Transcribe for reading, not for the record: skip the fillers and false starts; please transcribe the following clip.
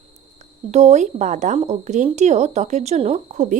দই, বাদাম ও গ্রিন টিও ত্বকের জন্য খুবই